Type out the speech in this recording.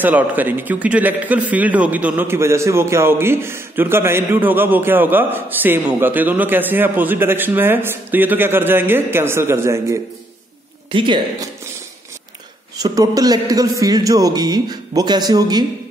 Out करेंगे, क्योंकि जो इलेक्ट्रिकल फील्ड होगी दोनों की वजह से वो क्या होगी, जो उनका मैग्नीट्यूड होगा वो क्या होगा, सेम होगा। तो ये दोनों कैसे है, अपोजिट डायरेक्शन में है, तो ये तो क्या कर जाएंगे, कैंसिल कर जाएंगे, ठीक है। So total electrical field जो होगी वो कैसे होगी?